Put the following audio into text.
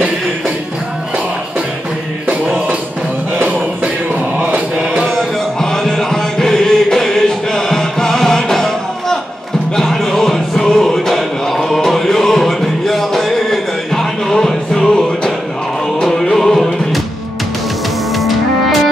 نحن سود العيون يا عيني، نحن سود العيون.